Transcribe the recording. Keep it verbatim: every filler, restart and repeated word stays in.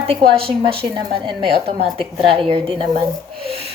Automatic washing machine naman and may automatic dryer din naman.